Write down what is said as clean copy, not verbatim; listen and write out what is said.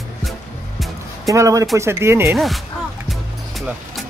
तिमीलाई मैले पैसा दिएँ नि होइन? ल।